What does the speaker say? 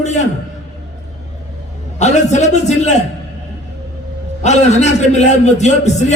முடியும்? அதுல சிலபஸ் இல்ல. அதுல அனாட்டமி லேப் பத்தியோ.